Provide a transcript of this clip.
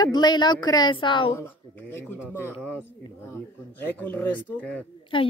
ضليله وكراسه. غيكون تما غيكون ال resto.